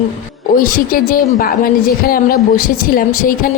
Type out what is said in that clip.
ঐশীকে যে মানে যেখানে আমরা বসেছিলাম সেইখানে।